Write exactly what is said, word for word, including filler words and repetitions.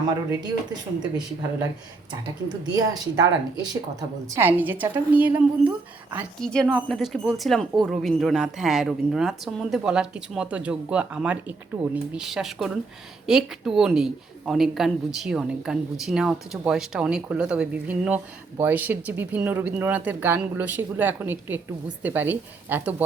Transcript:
আমারও রেডিওতে শুনতে বেশি ভালো লাগে। চাটা কিন্তু দিয়ে আসি, দাঁড়ান এসে কথা বলছি। হ্যাঁ, নিজের চাটাও নিয়ে এলাম বন্ধু। আর কি যেন আপনাদেরকে বলছিলাম, ও রবীন্দ্রনাথ। হ্যাঁ, রবীন্দ্রনাথ সম্বন্ধে বলার কিছু মতো যোগ্য আমার একটুও নেই, বিশ্বাস করুন একটুও নেই। অনেক গান বুঝি, অনেক গান বুঝি না, অথচ বয়সটা অনেক হলো। তবে বিভিন্ন বয়সের যে বিভিন্ন রবীন্দ্রনাথের গানগুলো সেগুলো এখন একটু একটু বুঝতে পারি। এত।